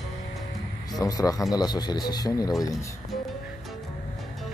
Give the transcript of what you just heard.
Estamos trabajando la socialización y la obediencia.